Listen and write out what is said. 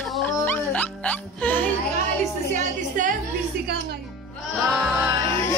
Dahil aalis na si Ate Steph, busy ka ngayon. Bye!